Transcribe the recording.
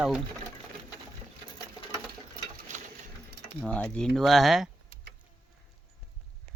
આવું. આ જીંડવા હે.